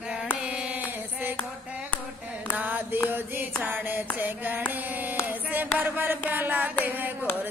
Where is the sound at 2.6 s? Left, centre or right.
Right.